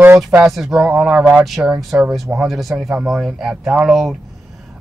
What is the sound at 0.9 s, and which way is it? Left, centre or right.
Speech, centre.